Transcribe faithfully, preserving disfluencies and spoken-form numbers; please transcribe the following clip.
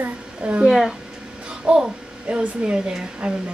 Um, Yeah. Oh, it was near there. I remember.